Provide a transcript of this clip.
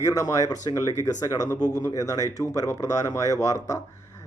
സങ്കീർണമായ പ്രശ്നങ്ങളിലേക്ക് ഗസ കടന്നു പോകുന്നു എന്നാണ് ഏറ്റവും പരമപ്രധാനമായ വാർത്ത.